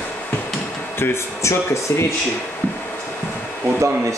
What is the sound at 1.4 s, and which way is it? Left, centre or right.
Speech, left.